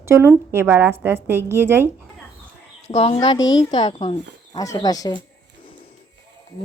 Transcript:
চলুন এবার আস্তে আস্তে এগিয়ে যাই। গঙ্গা নেই তো এখন আশেপাশে।